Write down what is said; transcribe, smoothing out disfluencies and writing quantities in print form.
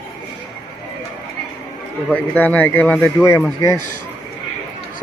Coba kita naik ke lantai 2 ya Mas guys.